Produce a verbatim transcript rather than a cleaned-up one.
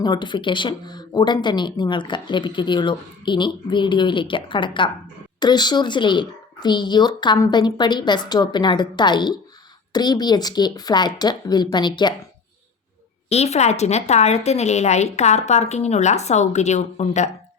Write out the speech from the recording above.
Notification ഉടൻ തന്നെ നിങ്ങൾക്ക് ലഭിക്കുകയുള്ളൂ. ഇനി വീഡിയോയിലേക്ക് കടക്കാം. തൃശ്ശൂർ ജില്ലയിൽ Viyyur Companypady bus സ്റ്റോപ്പിനടുത്തായി three B H K flat വിൽപ്പനയ്ക്ക്. ഈ ഫ്ലാറ്റിന് താഴത്തെ നിലയിലായി കാർ പാർക്കിങ്ങിനുള്ള സൗകര്യവും ഉണ്ട്.